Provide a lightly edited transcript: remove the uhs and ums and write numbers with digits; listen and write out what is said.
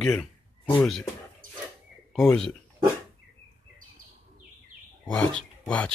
Get him. Who is it? Who is it? Watch. Watch.